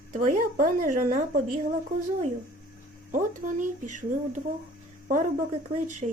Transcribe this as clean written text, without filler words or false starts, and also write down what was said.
Твоя, пане, жона побігла козою. От вони й пішли удвох. Парубок і кличе.